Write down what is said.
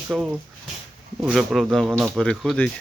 Ну, вже, правда, вона переходить.